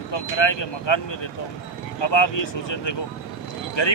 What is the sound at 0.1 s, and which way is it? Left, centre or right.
Speech, left.